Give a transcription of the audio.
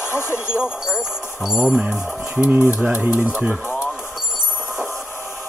I should heal first. Oh man, she needs that healing too.